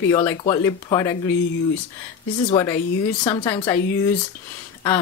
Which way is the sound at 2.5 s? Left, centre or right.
Centre.